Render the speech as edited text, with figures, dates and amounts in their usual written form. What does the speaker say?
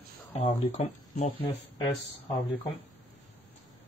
هاوليكم Note 9 S، هاوليكم.